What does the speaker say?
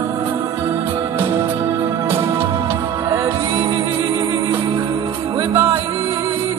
قريب وبعيد.